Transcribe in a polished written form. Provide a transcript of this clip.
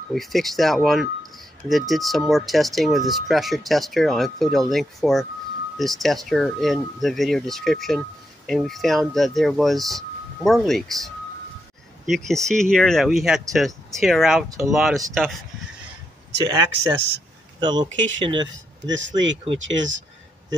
We fixed that one. Then did some more testing with this pressure tester. I'll include a link for this tester in the video description. And we found that there was more leaks. You can see here that we had to tear out a lot of stuff to access the location of this leak, which is